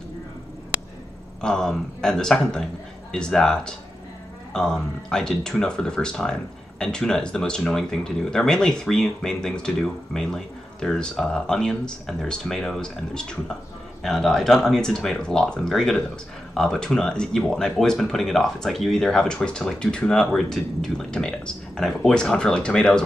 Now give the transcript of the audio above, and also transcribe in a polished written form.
And the second thing is that I did tuna for the first time, and tuna is the most annoying thing to do. There are mainly three main things to do, mainly. There's onions, and there's tomatoes, and there's tuna. And I've done onions and tomatoes a lot. I'm very good at those. But tuna is evil, and I've always been putting it off. It's like you either have a choice to like do tuna or to do like tomatoes. And I've always gone for like tomatoes.